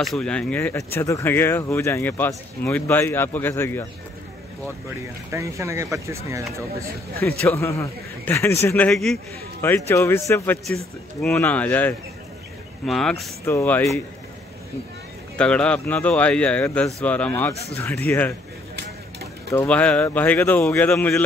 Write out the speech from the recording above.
पास हो जाएंगे। अच्छा तो गया, हो जाएंगे पास। मोहित भाई आपको कैसा गया? बहुत बढ़िया। टेंशन है कि 25 नहीं आ जाए 24 से। टेंशन है कि भाई 24 से 25 वो ना आ जाए मार्क्स, तो भाई तगड़ा अपना तो आ ही जाएगा 10-12 मार्क्स, बढ़िया है। तो भाई का तो हो गया था मुझे।